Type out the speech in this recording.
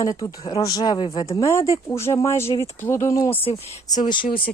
Мене тут рожевий ведмедик уже майже відплодоносив. Це лишилося.